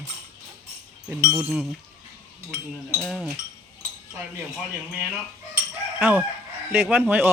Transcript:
เป็นบุญ บุญนั่นแหละ เออ ซอยเลี้ยงพ่อเลี้ยงแม่เนาะ เอ้าเลขวันหวยออก